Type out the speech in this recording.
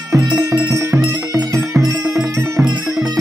(no speech)